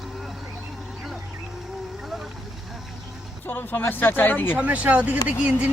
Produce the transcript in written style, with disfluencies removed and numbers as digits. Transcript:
চরম সমস্যা চারিদিকে। সমস্যা, ওদিকে দেখি ইঞ্জিন।